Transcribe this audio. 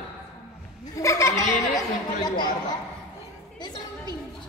Irene contro Edoarda. Adesso non vinci.